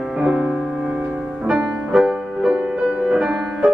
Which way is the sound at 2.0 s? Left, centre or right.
Centre.